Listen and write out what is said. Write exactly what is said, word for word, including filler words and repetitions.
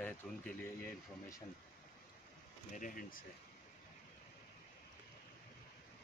है तो उनके लिए ये इंफॉर्मेशन मेरे एंड से।